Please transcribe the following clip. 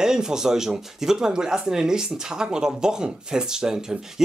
Verseuchung, die wird man wohl erst in den nächsten Tagen oder Wochen feststellen können.